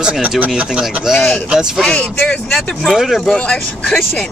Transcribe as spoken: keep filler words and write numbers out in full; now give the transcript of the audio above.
Wasn't gonna do anything like that. Hey, That's fucking. Hey, there's nothing wrong with a little extra cushion.